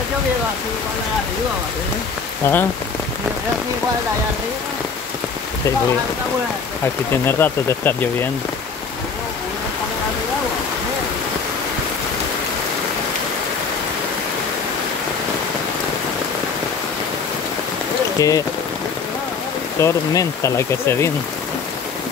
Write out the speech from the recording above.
Yo vivo así igual allá arriba, ¿va? Ajá. Yo así igual allá arriba. Sí, porque aquí tiene rato de estar lloviendo. Qué tormenta la que se vino.